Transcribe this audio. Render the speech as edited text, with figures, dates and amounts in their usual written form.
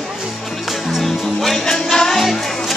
When the night.